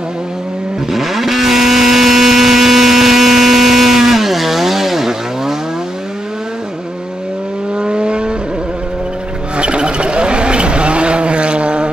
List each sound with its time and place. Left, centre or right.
0.9 s vehicle: centre
7.7 s vehicle: right
9.6 s vehicle: right